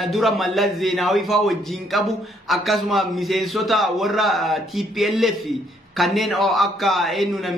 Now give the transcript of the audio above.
Dura Mallas Zeenaawii fa'aa wajjin qabu, akkasuma miseensota warra TPLF kanneen akka eenyu.